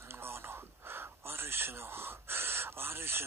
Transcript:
No, no. Original. Original.